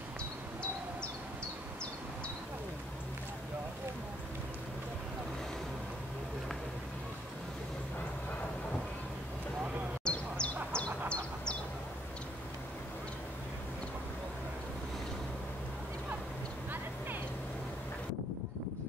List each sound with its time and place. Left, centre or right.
10.0 s bird: centre